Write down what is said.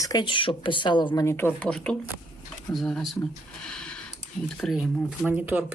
Скетч, щоб писало в монітор порту. Зараз ми відкриємо. От монітор.